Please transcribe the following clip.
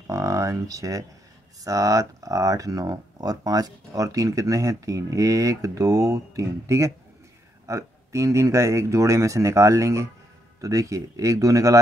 5 6 7 8 9 और 5 और 3 कितने हैं, 3, 1 2 3, ठीक है। अब 3 3 का एक जोड़े में से निकाल लेंगे। तो देखिए 1 2 निकल।